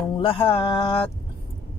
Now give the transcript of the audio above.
Lahat.